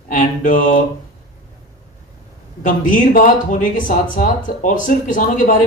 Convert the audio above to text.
And गंभीर बात होने के साथ साथ और सिर्फ किसानों के बारे।